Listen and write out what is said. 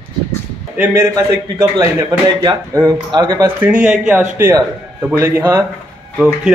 ये मेरे पास एक पिकअप लाइन है, पता है क्या? आपके पास सीढ़ी है क्या, स्टेयर? तो बोलेगी हाँ। तो फिर।